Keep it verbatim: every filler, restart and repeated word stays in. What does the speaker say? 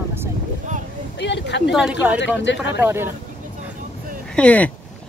डरेको अहिले घन्टै पुरा डरेर। ए।